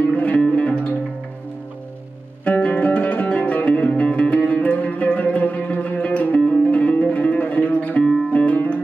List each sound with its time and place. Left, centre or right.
0.0 s music: left
2.4 s music: left